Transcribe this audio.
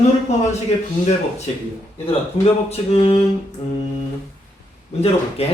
분호를 포함한 식의 분배 법칙. 얘들아, 분배 법칙은 문제로 볼게.